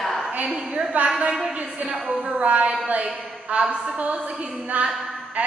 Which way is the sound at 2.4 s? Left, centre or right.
Right.